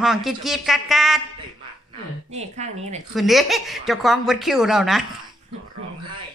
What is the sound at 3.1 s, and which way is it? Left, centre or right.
A woman's voice, centre.